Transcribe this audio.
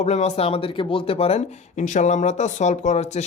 Problem আছে আমাদেরকে বলতে পারেন, ইনশাল্লাহ আমরা তা সলভ করার চেষ্টা।